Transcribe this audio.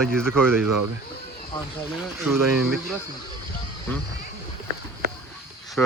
Gizli koydayız abi. Antalya'nın Şuradan indik. Burası mı? Hı?